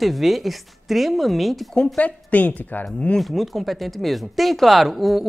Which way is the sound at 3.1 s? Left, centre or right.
Centre.